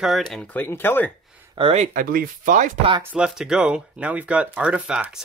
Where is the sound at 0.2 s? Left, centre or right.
Centre.